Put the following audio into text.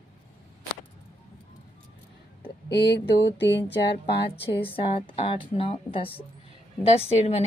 तो 1 2 3 4 5 6 7 8 9 10, 10 सीड मैंने।